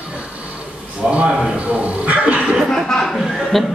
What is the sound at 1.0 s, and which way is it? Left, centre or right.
Speech, right.